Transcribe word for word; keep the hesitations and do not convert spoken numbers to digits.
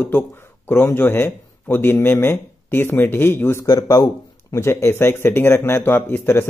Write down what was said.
तो क्रोम जो है वो दिन में मैं तीस मिनट ही यूज़ कर पाऊँ, मुझे ऐसा एक सेटिंग रखना है। तो आप इस तरह से।